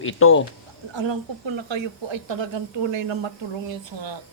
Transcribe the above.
Ito. Alam ko po na kayo po ay talagang tunay na matulungin sa